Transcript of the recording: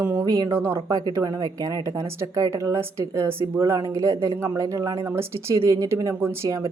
Move ചെയ്യണ്ടോയെന്ന് ഉറപ്പാക്കിയിട്ട് വേണം വെക്കാനായിട്ട്. കാരണം സ്റ്റക്കായിട്ടുള്ള സിബുകളാണെങ്കിൽ എന്തെങ്കിലും കംപ്ലൈൻറ്റ് ഉള്ളതാണെങ്കിൽ നമ്മൾ സ്റ്റിച്ച് ചെയ്ത് കഴിഞ്ഞിട്ട് പിന്നെ നമുക്കൊന്നും ചെയ്യാൻ പറ്റില്ല.